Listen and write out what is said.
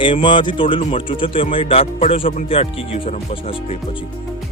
એમાંથી તોડેલું મરચું છે, તો એમાં એ ડાઘ પડ્યો છે, પણ ત્યાં અટકી ગયું છે રમ્પસના સ્પ્રે પછી.